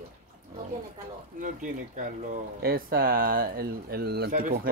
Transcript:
No tiene calor. No tiene calor. Es el anticongelante.